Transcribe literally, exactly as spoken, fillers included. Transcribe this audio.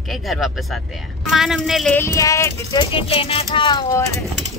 के घर वापस आते हैं। सामान हमने ले लिया है, डिटर्जेंट लेना था और।